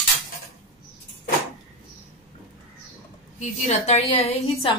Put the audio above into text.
ही जी रताळी आहे ही चांगली.